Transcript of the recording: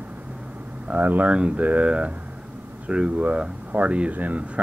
I learned through parties in